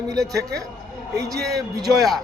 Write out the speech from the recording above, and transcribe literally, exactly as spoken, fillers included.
মিলে থেকে এই যে বিজয়া।